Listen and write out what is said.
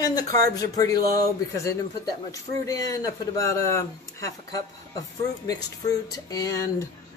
And the carbs are pretty low because I didn't put that much fruit in. I put about a half a cup of fruit, mixed fruit, and